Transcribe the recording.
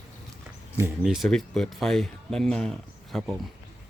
นี่มีสวิตช์เปิดไฟด้านหน้าครับผม